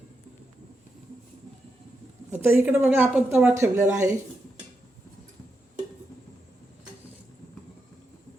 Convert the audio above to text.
आता इकडे बघा, आपण तवा ठेवलेला आहे.